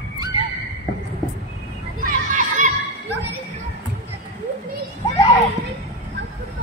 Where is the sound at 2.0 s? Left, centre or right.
Right.